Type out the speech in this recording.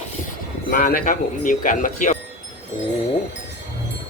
มานะครับผมมีโอกาสมาเที่ยว โอ้โห